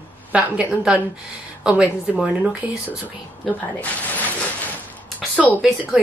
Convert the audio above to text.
But I'm getting them done on Wednesday morning, okay? So it's okay, no panic. So basically